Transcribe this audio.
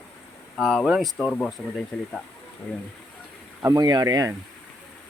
Walang istorbo sa madaling salita. So yun. Ang mangyari yan.